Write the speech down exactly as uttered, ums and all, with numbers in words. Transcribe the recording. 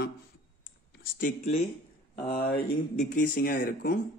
Strictly டிக்ரீசிங்காக இருக்கும்.